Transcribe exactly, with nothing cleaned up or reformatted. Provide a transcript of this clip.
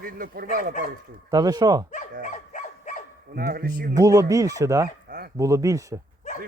Видно, порвала пару штук. Та ви що? Так. Вона агресивна. Було більше, да? А? Було більше.